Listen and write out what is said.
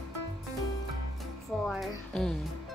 4.